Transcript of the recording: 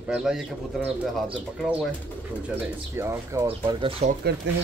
पहला ये कबूतर मैं अपने हाथ में पकड़ा हुआ है, तो चले इसकी आँख का और पर का शौक करते हैं।